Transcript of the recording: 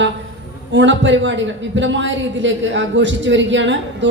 ഓണപ്പരിപാടികൾ വിപുലമായ രീതിയിലേക്ക് ആഘോഷിച്ചു വരികയാണ്.